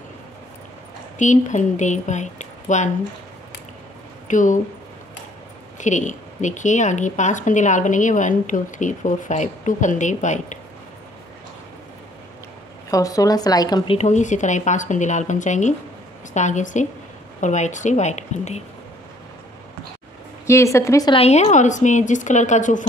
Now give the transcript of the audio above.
3 फंदे वाइट, 1 2 3। देखिए आगे 5 फंदे लाल बनेंगे, 1 2 3 4 5, 2 फंदे वाइट और 16 सिलाई कंप्लीट होंगी। इसी तरह ये 5 फंदे लाल बन जाएंगे इस धागे से और वाइट से वाइट फंदे। ये 17वीं सिलाई है और इसमें जिस कलर का जो